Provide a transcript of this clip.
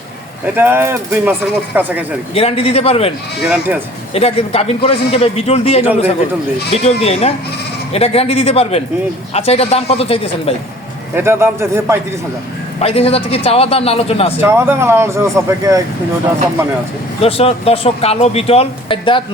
এটা 2 মাসের মতো কাছাকাছি আর কি। গ্যারান্টি দিতে পারবেন? গ্যারান্টি আছে। এটা গাভিন করেছেন কি ভাই? বিটল দিয়ে? বিটল দিয়ে, বিটল দিয়ে। বিটল দিয়ে না? এটা গ্যারান্টি দিতে পারবেন? হুম। আচ্ছা, এটার দাম কত চাইতেছেন ভাই? এটা দাম চাইছে 35,000। 35,000 টাকা চাওয়া দাম না আলোচনা আছে? চাওয়া দাম আলোচনা সাপেক্ষে, ওটা সম্মানে আছে। দর্শক, কালো বিটল, দাঁত।